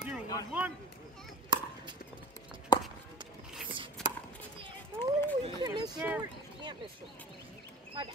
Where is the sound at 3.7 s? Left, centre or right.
Centre.